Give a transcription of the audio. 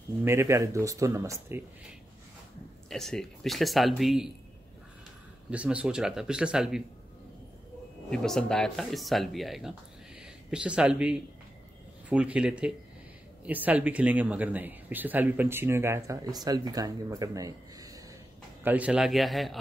मेरे प्यारे दोस्तों नमस्ते। ऐसे पिछले साल भी, जैसे मैं सोच रहा था, पिछले साल भी बसंत आया था, इस साल भी आएगा। पिछले साल भी फूल खिले थे, इस साल भी खिलेंगे मगर नहीं। पिछले साल भी पंछी ने गाया था, इस साल भी गाएंगे मगर नहीं। कल चला गया है।